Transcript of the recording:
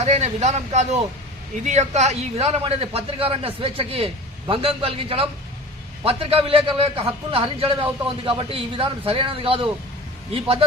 సరైన విధానం కాదు. ఈ విధానం అనేది పత్రికా రంగ స్వేచ్ఛకి భంగం కలిగించడం, పత్రికా విలేకరుల యొక్క హక్కులను హరించడమే అవుతా ఉంది. కాబట్టి ఈ విధానం సరైనది కాదు. ఈ పద్ధతి.